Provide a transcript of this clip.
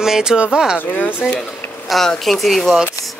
Made to a vibe, you know what I'm saying? King TV Vlogs.